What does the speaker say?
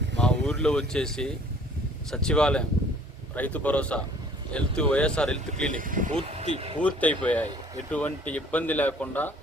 మా ఊరిలో వచ్చేసి సచివాలయం, రైతు భరోసా, వైఎస్ఆర్ హెల్త్ క్లినిక్ పూర్తి అయిపోయాయి. ఎటువంటి ఇబ్బంది లేకుండా.